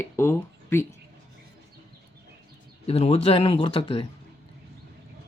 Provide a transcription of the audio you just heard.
OP. ಇದನ್ನು ಓದಿದಾಗ ನಿಮ್ಗೆ ಗೊತ್ತಾಗ್ತದೆ.